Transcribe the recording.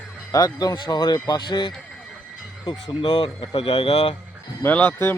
একদম শহরের পাশে খুব সুন্দর একটা জায়গা। মেলাতে।